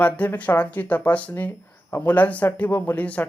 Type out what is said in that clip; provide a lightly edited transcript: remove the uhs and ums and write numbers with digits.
माध्यमिक शाळांची तपासणी मुलांसाठी व मुलींसाठी.